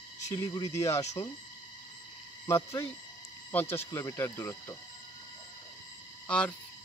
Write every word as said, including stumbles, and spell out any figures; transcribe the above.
শিলিগুড়ি দিয়ে আসুন, মাত্রই পঞ্চাশ কিলোমিটার দূরত্ব। আর।